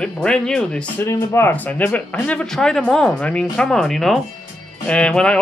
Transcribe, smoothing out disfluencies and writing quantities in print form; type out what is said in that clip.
They're brand new. They sit in the box. I never tried them on. I mean, come on, you know? And when I